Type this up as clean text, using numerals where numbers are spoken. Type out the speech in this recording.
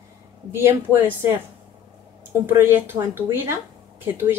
Bien puede ser un proyecto en tu vida que tú